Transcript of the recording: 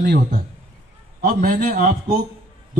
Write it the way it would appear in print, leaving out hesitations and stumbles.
नहीं होता है। अब मैंने आपको।